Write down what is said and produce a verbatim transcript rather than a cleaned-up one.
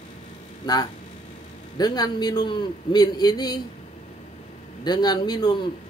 Nah, dengan minum min ini, dengan minum.